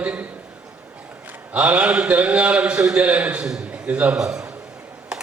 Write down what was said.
ఆనాడు తెలంగాణ విశ్వవిద్యాలయం వచ్చింది నిజామాబాద్.